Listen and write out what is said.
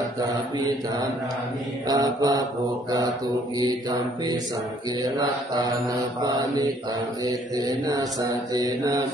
Saccābhidhānāni abhabbo kātuṃ idampi saṅghe ratanaṃ paṇītaṃ etena saccena